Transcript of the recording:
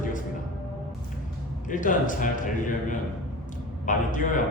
뛰었습니다. 일단 잘 달리려면 많이 뛰어야.